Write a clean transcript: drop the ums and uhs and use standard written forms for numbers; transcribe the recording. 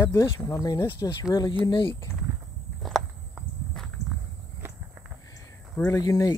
This one, I mean, it's just really unique. Really unique.